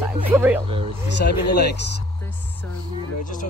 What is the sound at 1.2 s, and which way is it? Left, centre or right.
Speech, left.